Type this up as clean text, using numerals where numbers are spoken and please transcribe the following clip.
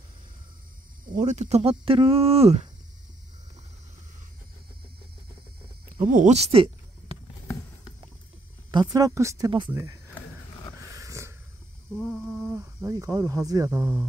折れて止まってるー。あ、もう落ちて、脱落してますね。うわー、何かあるはずやな。